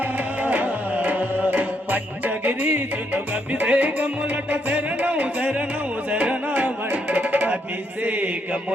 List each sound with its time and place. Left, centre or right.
0.4 s music: right